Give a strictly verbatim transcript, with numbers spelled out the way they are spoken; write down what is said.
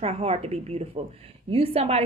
Try hard to be beautiful. You somebody.